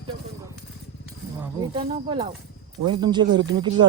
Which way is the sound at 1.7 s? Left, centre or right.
Centre.